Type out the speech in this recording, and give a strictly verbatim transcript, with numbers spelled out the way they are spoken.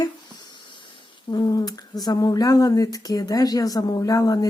Замовляла нитки. Де ж я замовляла нитки?